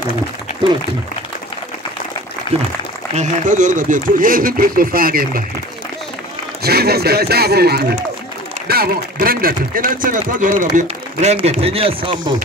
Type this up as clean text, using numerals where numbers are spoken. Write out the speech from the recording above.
Tolo kina. Kina. Ta jora da bia. Yesu Kristo faage n ba. Jesus Christ has saved you. Daabo, bring that. Ina chena ta jora da bia. Bring it. Enye sambo.